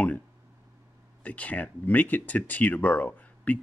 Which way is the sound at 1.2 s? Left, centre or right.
Left.